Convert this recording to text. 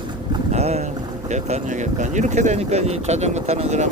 아, 개판이야, 개판. 이렇게 되니까 이 자전거 타는 사람.